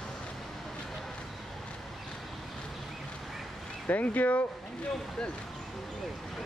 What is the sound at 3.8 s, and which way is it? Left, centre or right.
Speech, left.